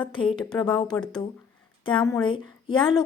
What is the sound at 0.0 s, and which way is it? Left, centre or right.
A woman's voice, centre.